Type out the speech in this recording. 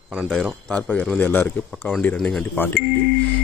12,000. தார்பாய்கர்லேருந்து எல்லாம் இருக்குது. பக்கா வண்டி, ரன்னிங் வண்டி, பார்ட்டி வண்டி.